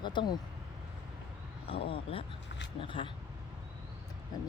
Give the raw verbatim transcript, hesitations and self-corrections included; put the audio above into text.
ก็ต้อง เอาออกแล้ว นะคะ อัน